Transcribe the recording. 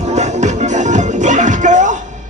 Girl.